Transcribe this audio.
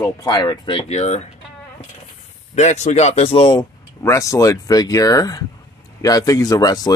Little pirate figure. Next, we got this little wrestling figure. Yeah, I think he's a wrestling.